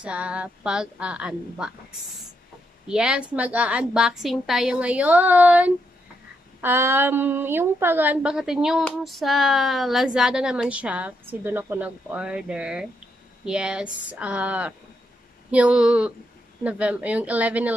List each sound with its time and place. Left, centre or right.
0.0 s a woman's voice: centre